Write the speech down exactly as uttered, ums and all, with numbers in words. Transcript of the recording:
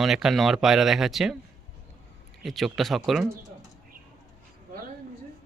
একটা নর পায়রা দেখাচ্ছে, এর চোখটা শখ করুন।